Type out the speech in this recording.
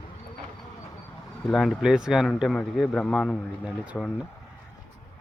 ఇలాంటి ప్లేస్ కానీ ఉంటే మటుకి బ్రహ్మాండం ఉండిద్దండి. చూడండి.